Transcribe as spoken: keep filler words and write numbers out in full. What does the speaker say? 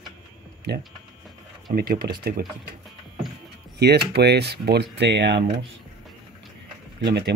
¿Ya? Lo metido por este huequito. Y después volteamos y lo metemos.